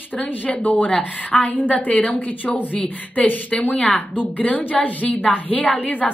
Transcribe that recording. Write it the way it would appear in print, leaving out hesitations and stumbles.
Constrangedora, ainda terão que te ouvir testemunhar do grande agir, da realização.